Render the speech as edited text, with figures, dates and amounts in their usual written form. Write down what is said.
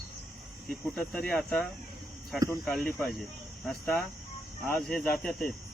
ती कुठंतरी आता छाटून काढली पाहिजे. नसता आज हे जात्यात आहेत.